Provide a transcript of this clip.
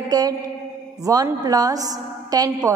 1 plus 10.